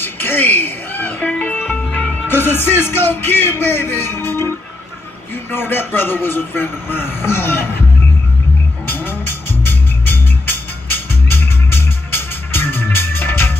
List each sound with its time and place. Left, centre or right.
0.0 s a man's voice: left
1.2 s music: left
2.2 s speech: left
5.5 s a man's voice: left
8.8 s music: left